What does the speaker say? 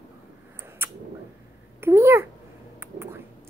Come here.